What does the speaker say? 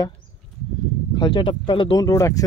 खालच्या टप्प्याला दोन road access.